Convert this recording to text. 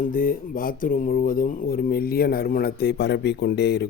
வந்து பாத்ரூம் முழுவதும் ஒரு மெல்லிய நறுமணத்தை பரப்பிக் கொண்டே இருக்கும்.